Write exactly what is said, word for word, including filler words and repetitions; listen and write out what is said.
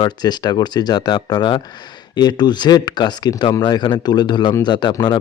চেষ্টা করছি, যাতে আপনারা এ টু জেড কাজ কিন্তু আমরা এখানে তুলে ধরলাম, যাতে আপনারা।